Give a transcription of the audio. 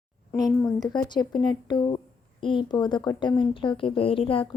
నేను ముందుగా చెప్పినట్టు ఈ బోదకొట్టం ఇంట్లోకి వేడి రాకుండా.